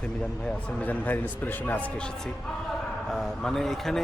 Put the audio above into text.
মিজান ভাই আছেন, মিজান ভাইয়ের ইন্সপিরেশনে আজকে এসেছি। মানে এখানে।